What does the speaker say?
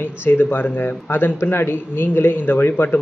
செய்து பாருங்க. அதன் பின்னாடி நீங்களே இந்த வழிபாட்டு